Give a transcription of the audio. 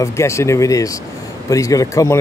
Of guessing who it is, but he's going to come on.